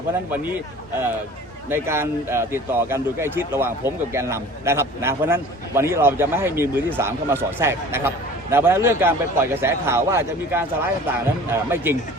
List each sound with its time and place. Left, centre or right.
1.7 s speech: centre